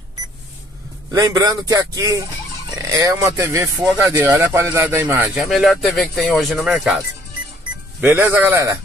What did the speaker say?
Lembrando que aqui é uma TV Full HD, olha a qualidade da imagem. É a melhor TV que tem hoje no mercado. Beleza, galera?